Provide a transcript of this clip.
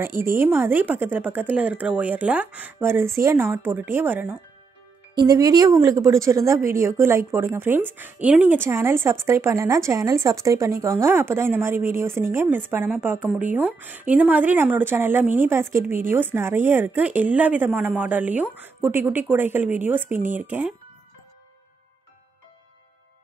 இதே மாதிரி பக்கத்தில் பக்கத்தில் இருக்கிற ஒயரில் வரிசையாக நாட் போட்டுகிட்டே வரணும். இந்த வீடியோ உங்களுக்கு பிடிச்சிருந்தா வீடியோவுக்கு லைக் போடுங்க ஃப்ரெண்ட்ஸ். இன்னும் நீங்கள் சேனல் சப்ஸ்கிரைப் பண்ணலன்னா சேனல் சப்ஸ்கிரைப் பண்ணிக்கோங்க. அப்போ தான் இந்த மாதிரி வீடியோஸ் நீங்கள் மிஸ் பண்ணாமல் பார்க்க முடியும். இந்த மாதிரி நம்மளோட சேனலில் mini basket videos நிறைய இருக்குது. எல்லா விதமான மாடல்லையும் குட்டி குட்டி கூடைகள் வீடியோஸ் பின்னியிருக்கேன்.